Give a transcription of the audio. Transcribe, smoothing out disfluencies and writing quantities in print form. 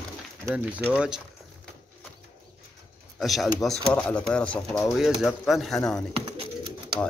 ذن زوج أشعل بصفر على طيرة صفراوية زقا حناني. هاي.